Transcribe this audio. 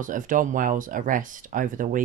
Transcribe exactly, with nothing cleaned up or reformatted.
Of Donwell's arrest over the weekend.